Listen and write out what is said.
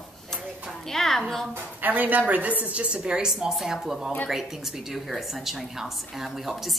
Very fun. Yeah, well. And remember, this is just a very small sample of all the great things we do here at Sunshine House, and we hope to see